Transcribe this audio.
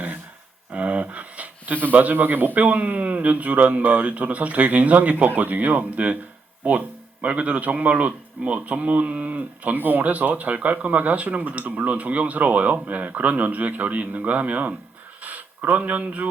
네. 어쨌든 마지막에 못 배운 연주란 말이 저는 사실 되게 인상 깊었거든요. 근데 뭐 말 그대로 정말로 뭐 전문 전공을 해서 잘 깔끔하게 하시는 분들도 물론 존경스러워요. 예, 그런 연주의 결이 있는가 하면 그런 연주.